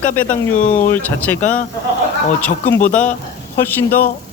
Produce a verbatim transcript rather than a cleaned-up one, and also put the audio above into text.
배당률 자체가 어, 적금보다 훨씬 더.